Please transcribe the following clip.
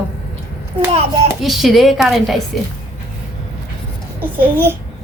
ইস রে, কারেন্ট আইছে।